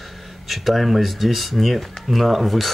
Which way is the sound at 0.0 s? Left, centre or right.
Centre.